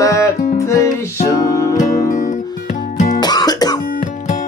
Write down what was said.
Expectation.